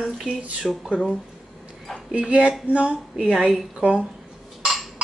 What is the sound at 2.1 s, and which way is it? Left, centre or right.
Speech, right.